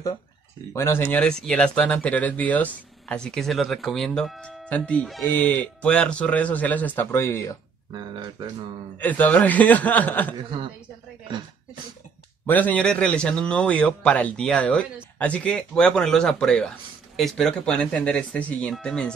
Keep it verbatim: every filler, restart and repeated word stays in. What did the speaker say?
Sí. Bueno, señores, y él ha estado en anteriores videos, así que se los recomiendo. Santi, eh, ¿puede dar sus redes sociales o está prohibido? No, la verdad no. Está prohibido. Bueno, señores, realizando un nuevo video para el día de hoy, así que voy a ponerlos a prueba. Espero que puedan entender este siguiente mensaje.